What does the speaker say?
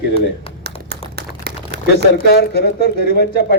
केलेलं आहे. हे सरकार खरं तर गरिबांच्या.